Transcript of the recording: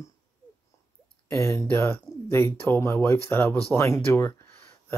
And they told my wife that I was lying to her.